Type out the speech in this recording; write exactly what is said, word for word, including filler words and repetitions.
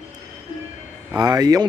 Aí é um